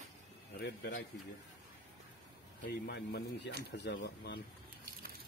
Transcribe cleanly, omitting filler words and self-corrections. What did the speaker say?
ꯔꯦꯗ ꯚꯦꯔꯥꯏꯇꯤꯁꯦ ꯍꯩ ꯃꯥꯏ ꯃꯅꯨꯡꯁꯤ ꯌꯥꯝ ꯐꯖꯕ ꯃꯥꯅ꯫